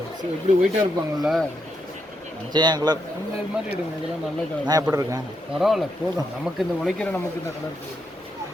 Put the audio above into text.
எப்படி ஒயிட்டாக இருப்பாங்கல்ல? மனுஷன் என் கலர். அந்த இது மாதிரி எடுங்க, இதெல்லாம் நல்ல கலர். நான் எப்படி இருக்கேன்? பரவாயில்ல, போதும். நமக்கு இந்த உழைக்கிற நமக்கு இந்த கலர் போதும்.